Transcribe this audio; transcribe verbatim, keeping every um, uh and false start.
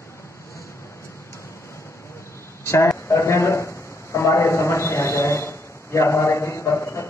शायद और फिर हमारे समझ में आ जाए या हमारे बीस प्रतिशत।